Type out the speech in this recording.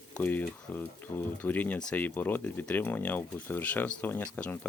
Творіння цієї породи, підтримування, усовершенствування, скажімо так.